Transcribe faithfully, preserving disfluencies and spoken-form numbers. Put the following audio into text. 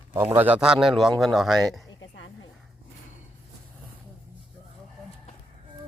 ของพระราชทานในหลวงเพิ่นเอาให้ เอกสารให้